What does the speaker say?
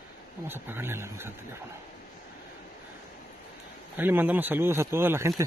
Vamos a apagarle la luz al teléfono. Ahí le mandamos saludos a toda la gente.